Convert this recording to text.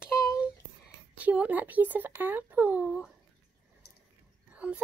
Okay. Do you want that piece of apple? Arms